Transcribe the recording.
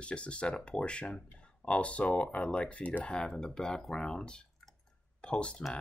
Just the setup portion. Also, I'd like for you to have in the background Postman.